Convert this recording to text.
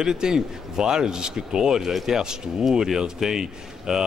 Ele tem vários escritores, aí tem Astúrias, tem